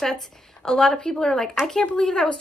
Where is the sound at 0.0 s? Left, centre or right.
Centre.